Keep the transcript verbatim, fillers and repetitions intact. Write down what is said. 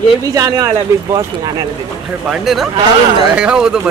ये भी जाने वाला है बिग बॉस में, आने वाले दिन। अरे पांडे ना जाएगा वो तो।